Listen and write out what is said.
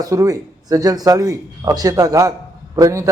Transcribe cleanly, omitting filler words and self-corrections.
Surve, Sejal Salvi, Akshata Ghag, Pranita.